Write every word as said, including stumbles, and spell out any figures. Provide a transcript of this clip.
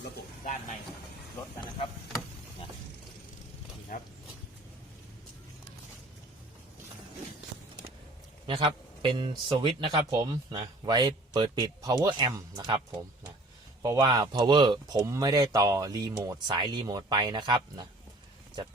ระบบด้านใน รถกันนะครับ นะ นี่ครับ นะครับเป็นสวิตช์นะครับผมนะไว้เปิดปิด power amp นะครับผมนะเพราะว่า power ผมไม่ได้ต่อรีโมทสายรีโมทไปนะครับนะ จะ